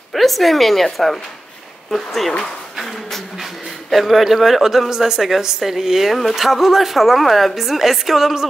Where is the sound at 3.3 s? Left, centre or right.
Centre.